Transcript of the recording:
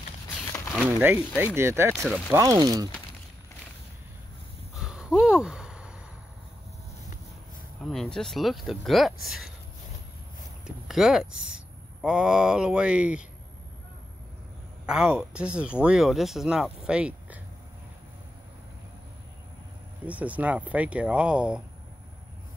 I mean, they did that to the bone. Whew. I mean, just look at the guts. The guts all the way out. This is real. This is not fake. This is not fake at all.